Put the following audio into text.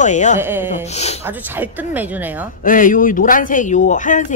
거예요. 예, 예. 아주 잘 뜬 메주네요. 예, 요 노란색, 요 하얀색.